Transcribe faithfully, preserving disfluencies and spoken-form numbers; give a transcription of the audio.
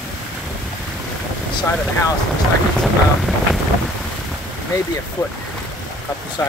The side of the house looks like it's about maybe a foot up the side.